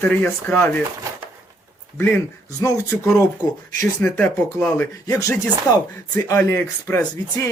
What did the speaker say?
Яскраві. Блін, знов цю коробку щось не те поклали. Як же дістав цей Аліекспрес від цієї